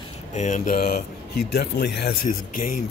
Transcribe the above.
And he definitely has his game.